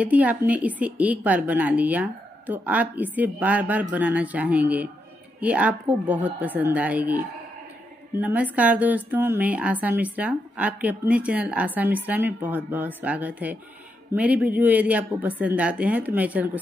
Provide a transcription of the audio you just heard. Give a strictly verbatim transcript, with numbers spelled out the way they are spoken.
यदि आपने इसे एक बार बना लिया तो आप इसे बार बार बनाना चाहेंगे, ये आपको बहुत पसंद आएगी। नमस्कार दोस्तों, मैं आशा मिश्रा, आपके अपने चैनल आशा मिश्रा में बहुत बहुत स्वागत है। मेरी वीडियो यदि आपको पसंद आते हैं तो मेरे चैनल को।